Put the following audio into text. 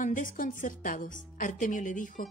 Desconcertados. Artemio le dijo: